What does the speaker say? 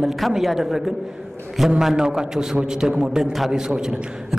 መልካም እያደረግን ለማናውቃቸው ሰዎች ደግሞ ደንታቢስ ሰዎች ነን።